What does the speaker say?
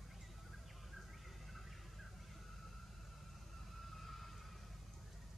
(no speech)